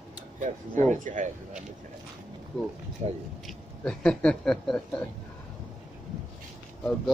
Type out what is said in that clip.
ما يعملش حاجة، ما يعملش حاجة. فوق. طيب.